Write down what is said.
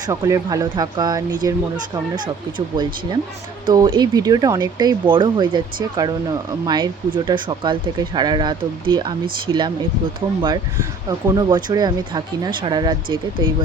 সকলের ভালো থাকা, নিজের মনস্কামনা সব কিছু বলছিলাম। তো এই ভিডিওটা অনেকটাই বড় হয়ে যাচ্ছে, কারণ মায়ের পুজোটা সকাল থেকে সারা রাত অবধি আমি ছিলাম। এই প্রথমবার, কোনো বছরে আমি থাকি না সারা রাত জেগে, তো এই।